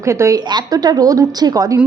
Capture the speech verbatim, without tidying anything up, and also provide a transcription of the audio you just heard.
তো এই এতটা রোদ উঠছে কদিন।